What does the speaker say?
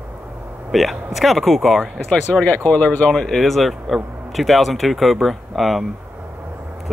But yeah, it's kind of a cool car. It's like it's already got coilovers on it. It is a 2002 Cobra.